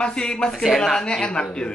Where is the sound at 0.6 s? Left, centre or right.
Centre.